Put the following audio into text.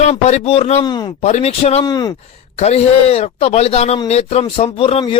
పరిపూర్ణం పరిమీక్షణం కరిహే రక్త బలిదానం నేత్రం సంపూర్ణం.